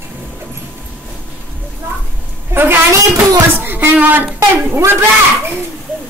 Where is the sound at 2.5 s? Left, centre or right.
Right.